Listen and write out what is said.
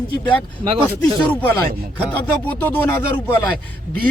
Bag 3500 रुपयाला आहे, खताचं पोतं 2000 रुपयाला आहे.